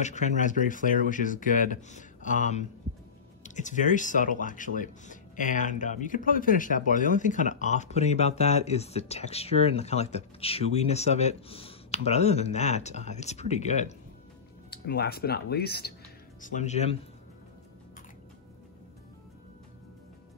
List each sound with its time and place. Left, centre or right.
0.0 s speech: left